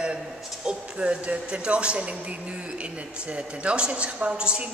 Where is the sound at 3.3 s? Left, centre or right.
Right.